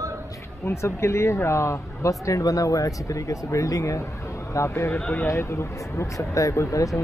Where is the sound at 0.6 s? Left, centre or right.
Left.